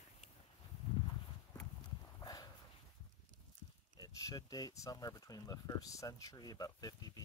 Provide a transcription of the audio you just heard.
It should date somewhere between the 1st century, about 50